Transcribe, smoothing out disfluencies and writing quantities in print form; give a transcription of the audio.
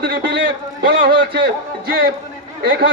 বিলে বলা হয়েছে যে এখানে।